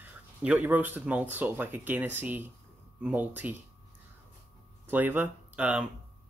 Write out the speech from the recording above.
You got your roasted malt, sort of like a Guinnessy, malty flavour.